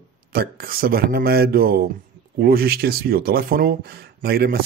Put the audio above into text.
Tak se vrhneme do úložiště svého telefonu, najdeme.